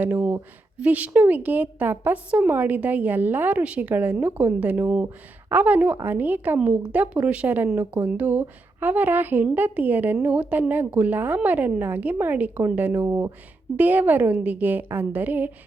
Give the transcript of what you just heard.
ವಿಷ್ಣುವಿಗೆ ತಪಸ್ಸು ಮಾಡಿದ ಎಲ್ಲ ಋಷಿಗಳನ್ನು ಕೊಂದನು. ಅವನು ಅನೇಕ ಮುಗ್ಧ ಪುರುಷರನ್ನು ಕೊಂದು ಅವರ ಹೆಂಡತಿಯರನ್ನು ತನ್ನ ಗುಲಾಮರನ್ನಾಗಿ ಮಾಡಿಕೊಂಡನು. ದೇವರೊಂದಿಗೆ, ಅಂದರೆ.